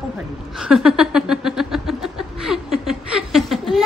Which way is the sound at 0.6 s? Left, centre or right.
Centre.